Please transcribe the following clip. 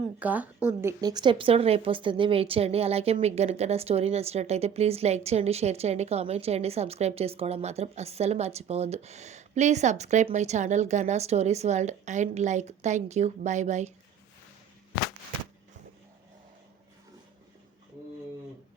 ఇంకా ఉంది. Next episode రేపు వస్తుంది, వెయిట్ చేయండి. అలాగే మీకు కనుక నా స్టోరీ నచ్చినట్టయితే ప్లీజ్ లైక్ చేయండి, షేర్ చేయండి, కామెంట్ చేయండి. సబ్స్క్రైబ్ చేసుకోవడం మాత్రం అస్సలు మర్చిపోవద్దు. Please subscribe my channel Gana stories world and like. Thank you. Bye bye.